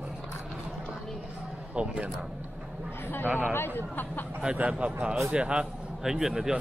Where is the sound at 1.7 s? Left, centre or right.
Right.